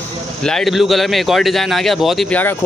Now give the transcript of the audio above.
Light blue colour में एक और डिज़ाइन आ गया, बहुत ही प्यारा।